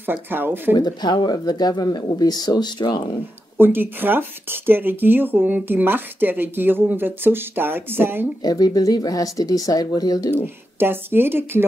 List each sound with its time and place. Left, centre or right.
0.0 s speech: right
0.7 s speech: left
3.5 s speech: right
8.4 s speech: left
10.8 s speech: right